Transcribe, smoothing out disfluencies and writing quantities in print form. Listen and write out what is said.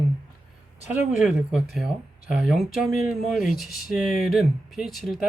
찾아보셔야 될 것 같아요. 자, 0.1몰 HCl은 pH를